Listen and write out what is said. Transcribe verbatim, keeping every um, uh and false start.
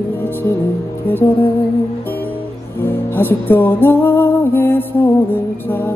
지는 계절에 아직도 너의 손을 잡.